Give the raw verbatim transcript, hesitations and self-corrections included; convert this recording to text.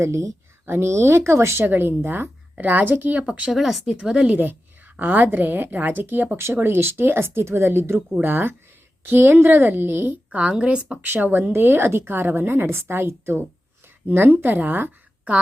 ಅನೇಕ ವರ್ಷಗಳಿಂದ ರಾಜಕೀಯ ಪಕ್ಷಗಳ ಅಸ್ತಿತ್ವದಲ್ಲಿದೆ. ಆದರೆ ರಾಜಕೀಯ ಪಕ್ಷಗಳು ಎಷ್ಟೇ ಅಸ್ತಿತ್ವದಲ್ಲಿದ್ದರೂ ಕೂಡ ಕೇಂದ್ರದಲ್ಲಿ ಕಾಂಗ್ರೆಸ್ ಪಕ್ಷ ಒಂದೇ ಅಧಿಕಾರವನ್ನು ನಡೆಸ್ತಾ ಇತ್ತು. ನಂತರ.